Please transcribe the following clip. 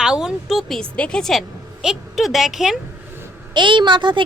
Gown two piece দেখেছেন? একটু দেখেন, এই মাথা থেকে।